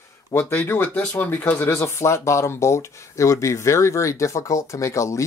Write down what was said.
What they do with this one, because it is a flat bottom boat, it would be very, very difficult to make a leak.